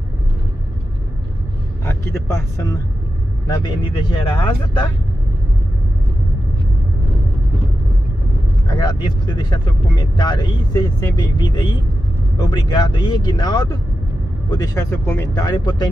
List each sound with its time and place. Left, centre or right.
1.9 s speech: centre
8.6 s speech: centre